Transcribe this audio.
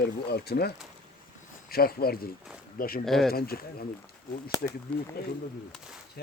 Bu altına çark vardır. Taşın Evet. baltancık. Yani o üstteki büyük taş onda durur.